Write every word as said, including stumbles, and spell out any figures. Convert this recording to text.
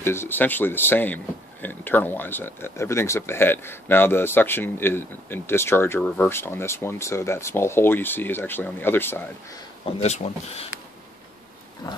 is essentially the same internal-wise, everything except the head. Now the suction is, and discharge are reversed on this one, so that small hole you see is actually on the other side on this one.